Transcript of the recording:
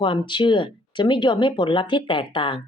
ความเชื่อจะไม่ยอมให้ผลลัพธ์ที่แตกต่าง